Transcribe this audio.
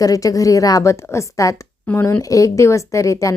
घरी राबत असतात, म्हणून एक दिवस तरी त्यांना.